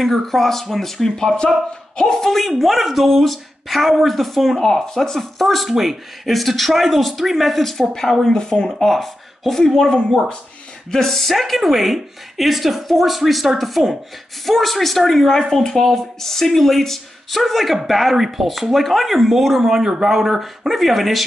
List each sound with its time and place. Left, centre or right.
0.0 s speech: centre
2.6 s speech: centre
4.6 s speech: centre
5.4 s speech: centre
8.3 s speech: left
8.6 s speech: centre
20.1 s speech: centre